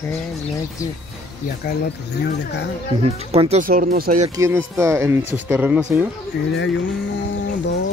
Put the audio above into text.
Leche, y acá el otro señor de acá. ¿Cuántos hornos hay aquí en sus terrenos, señor? Mire, hay uno, dos.